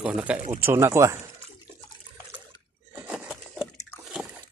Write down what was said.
Ko naka-utso na ko ah.